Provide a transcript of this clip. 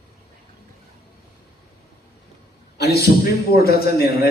आणि सुप्रीम कोर्टाचा निर्णय.